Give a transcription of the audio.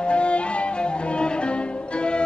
(no speech)